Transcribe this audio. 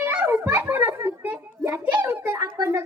उपाय कोण असू शकते? याचे उत्तर आपण.